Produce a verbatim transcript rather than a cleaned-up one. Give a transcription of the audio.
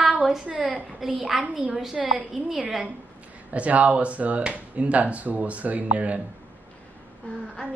我是李安妮，我是印尼人。大家好，我是尹丹初，我是印尼人。嗯，安。